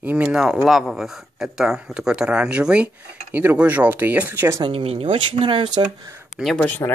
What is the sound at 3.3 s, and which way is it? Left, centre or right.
Speech, right.